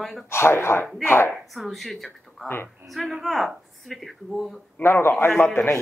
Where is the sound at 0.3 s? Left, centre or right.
Left.